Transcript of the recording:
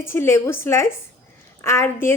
দিচ্ছি লেবু স্লাইস আর দিয়ে।